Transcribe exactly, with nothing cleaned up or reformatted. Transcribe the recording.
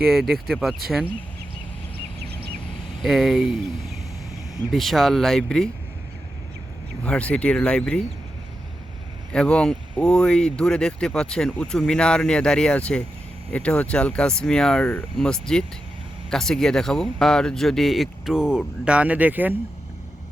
দেখতে পাচ্ছেন এই বিশাল লাইব্রেরি, ভার্সিটির লাইব্রেরি, এবং ওই দূরে দেখতে পাচ্ছেন উঁচু মিনার নিয়ে দাঁড়িয়ে আছে, এটা হচ্ছে আল কাসমিয়ার মসজিদ। কাছে গিয়ে দেখাবো। আর যদি একটু ডানে দেখেন।